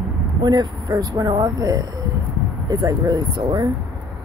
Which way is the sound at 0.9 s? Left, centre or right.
Right.